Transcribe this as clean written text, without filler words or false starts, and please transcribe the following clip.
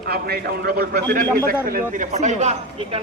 আপনি এটা honourable president his Excellency রে পাঠাইবা।